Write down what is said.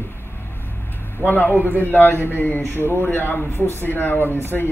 ونعوذ بالله من شرور أنفسنا ومن سيئات.